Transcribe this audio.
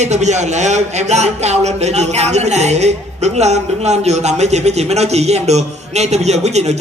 Từ bây giờ Lệ ơi, em phải đứng cao lên để vừa tầm với mấy chị. Đứng lên vừa tầm mấy chị mới nói chuyện với em được. Ngay từ bây giờ quý vị nào.